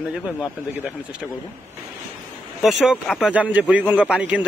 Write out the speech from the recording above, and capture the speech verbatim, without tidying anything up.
যাবো এবং আপনাদেরকে দেখানোর চেষ্টা করব। দর্শক, আপনারা জানেন যে বুড়িগঙ্গা পানি কিন্তু।